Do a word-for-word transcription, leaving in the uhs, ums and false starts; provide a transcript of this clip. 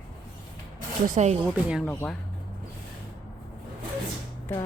บ่ใส่ก็บ่เป็นหยังดอกวะ แต่